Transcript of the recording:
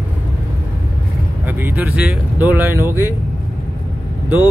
अभी इधर से दो लाइन हो गई, दो।